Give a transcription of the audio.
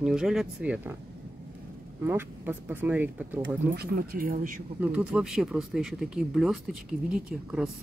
Неужели от цвета? Можешь посмотреть, потрогать? Может, материал еще какой-то. Ну тут вообще просто еще такие блесточки, видите, красота.